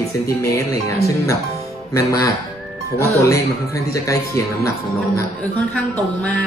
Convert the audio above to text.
เซนติเมตรอะไรเงี้ยซึ่งแบบแม่นมาก เพราะว่าตัวเลขมันค่อนข้างที่จะใกล้เคียงน้ำหนักของน้องอะ เออค่อนข้างตรงมาก